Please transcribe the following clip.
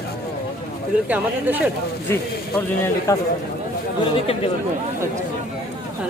এগুলো কি আমাদের দেশের? জি, অরিজিনালি কাঁচা। আচ্ছা। আর